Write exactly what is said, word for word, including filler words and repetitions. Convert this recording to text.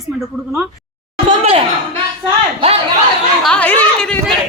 கொடுக்கணும். பொம்பளை. சார். ஆ, இரு, இரு, இரு, இரு.